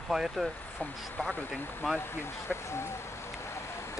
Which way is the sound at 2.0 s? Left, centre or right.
Left.